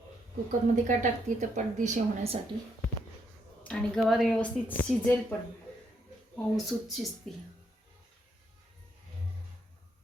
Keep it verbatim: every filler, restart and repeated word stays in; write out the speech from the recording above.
कुकरमध्ये का टाकते तर पटदिशी होण्यासाठी आणि गवार व्यवस्थित शिजेल पण, मऊसूत शिजती.